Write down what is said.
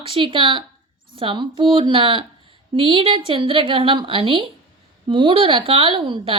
పాక్షిక, సంపూర్ణ, నీడ చంద్రగ్రహణం అని మూడు రకాలు ఉంటాయి.